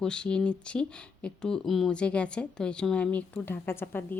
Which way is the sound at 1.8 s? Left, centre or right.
Centre.